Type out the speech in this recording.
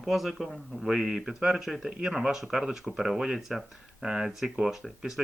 Позику, ви її підтверджуєте, і на вашу карточку переводяться ці кошти. Після